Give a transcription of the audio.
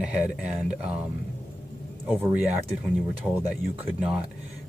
Ahead and overreacted when you were told that you could not